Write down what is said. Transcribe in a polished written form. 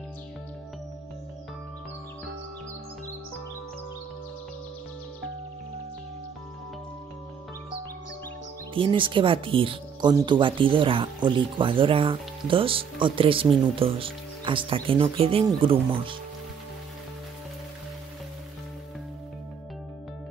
Tienes que batir con tu batidora o licuadora 2 o 3 minutos hasta que no queden grumos.